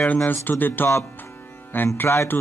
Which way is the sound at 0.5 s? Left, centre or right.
Left.